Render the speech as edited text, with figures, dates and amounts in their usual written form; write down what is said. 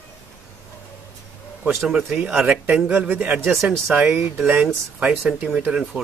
Question number 3, a rectangle with adjacent side lengths 5 cm and 4